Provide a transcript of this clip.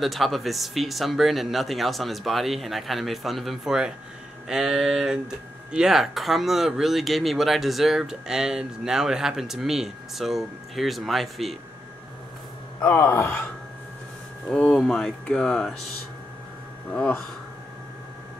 The top of his feet sunburned and nothing else on his body, and I kind of made fun of him for it. And yeah, karma really gave me what I deserved, and now it happened to me. So here's my feet. Oh my gosh. Oh.